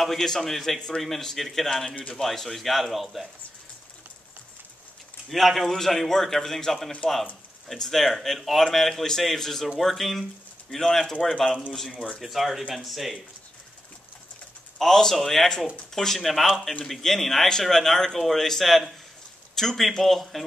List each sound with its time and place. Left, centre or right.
0.2 s speech: centre
0.7 s speech: centre
1.0 s speech: centre
5.3 s a man's voice: centre
12.2 s speech: centre
14.8 s a man's voice: centre